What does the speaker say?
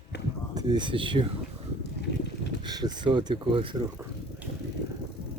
1600 якогось року.